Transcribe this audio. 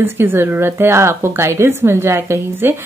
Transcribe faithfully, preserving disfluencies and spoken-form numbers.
की जरूरत है, आपको गाइडेंस मिल जाए कहीं से।